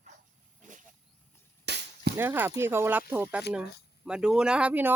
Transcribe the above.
เนี่ยค่ะ พี่เขารับโทรแป๊บหนึ่งมาดูนะคะพี่น้อง